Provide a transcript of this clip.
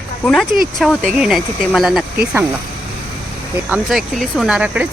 कुणाची इच्छा होते घेण्याची ते मला नक्की सांगा. हे आमचं ॲक्च्युली सोनाराकडेच.